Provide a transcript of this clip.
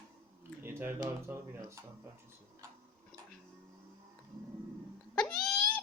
Yeter de artar bile aslan parçası. Hadi.